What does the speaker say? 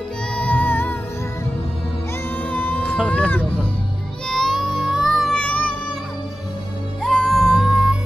Ga.